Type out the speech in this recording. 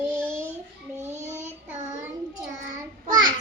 1, 2, 3, 4, 5.